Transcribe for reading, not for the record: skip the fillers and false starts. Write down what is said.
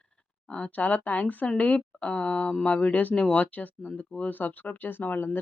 చాలా thanks అండి. మా వీడియోస్ని వాచ్ చేస్తున్నందుకు, సబ్స్క్రైబ్ చేసిన వాళ్ళందరికీ.